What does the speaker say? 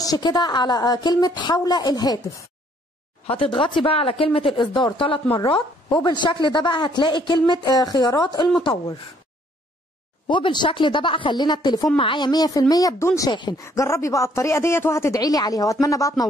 كده على كلمة حول الهاتف، هتضغطي بقى على كلمة الإصدار 3 مرات، وبالشكل ده بقى هتلاقي كلمة خيارات المطور. وبالشكل ده بقى خلينا التليفون معايا 100% بدون شاحن. جربي بقى الطريقة ديت وهتدعي لي عليها، وأتمنى بقى تنوري.